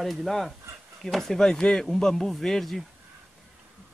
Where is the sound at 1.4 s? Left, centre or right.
Centre.